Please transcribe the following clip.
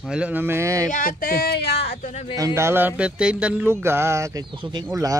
Halo na me. Ya ate, ya ato na be. Ang dala perting dan luga kay kusuking ulan.